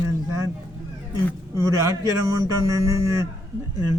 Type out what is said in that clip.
Sir. ಇವ್ರು ಯಾಕೆ రమ్మంటాను? నేను.